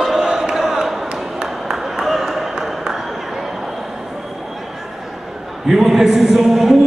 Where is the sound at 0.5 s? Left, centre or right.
Centre.